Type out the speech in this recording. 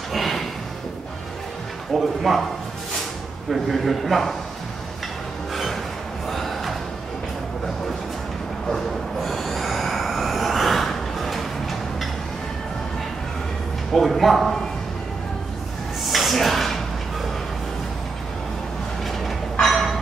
Hold it, come on. Good, good, good, come on. Hold it, come on.